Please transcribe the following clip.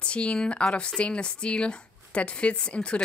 Out of stainless steel that fits into the